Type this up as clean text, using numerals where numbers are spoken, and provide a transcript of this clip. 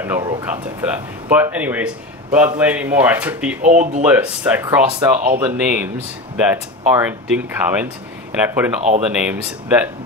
No real content for that. But anyways, without delaying anymore, I took the old list, I crossed out all the names that didn't comment, and I put in all the names that